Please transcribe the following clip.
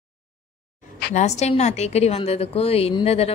Last time நான் தேக்கடி வந்ததுக்கும் இந்த தடவை.